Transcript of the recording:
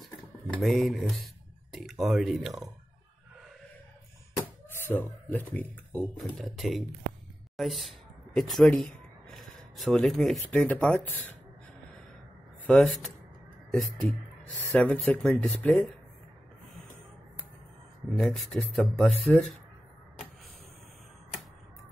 Main is the Arduino. So let me open that thing. Guys, it's ready. So let me explain the parts. First is the 7-segment display. Next is the buzzer.